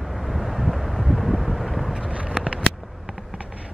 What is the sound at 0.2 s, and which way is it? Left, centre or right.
Vehicle, centre.